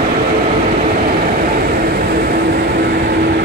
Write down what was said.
(no speech)